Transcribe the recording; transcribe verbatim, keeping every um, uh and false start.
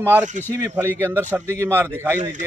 मार किसी भी फली के अंदर सर्दी की मार दिखाई नहीं दे।